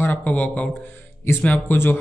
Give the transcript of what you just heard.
और आपका वर्कआउट। इसमें आपको जो